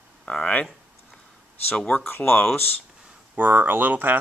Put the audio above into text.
All right, so we're close. We're a little past.